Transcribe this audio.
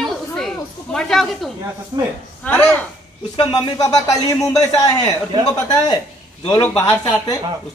उसे मर जाओगे तुम। क्या सच में? हाँ। अरे उसका मम्मी पापा कल ही मुंबई से आए हैं और तुमको पता है जो लोग बाहर से आते हैं।